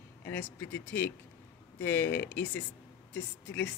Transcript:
En esprit d'éthique, de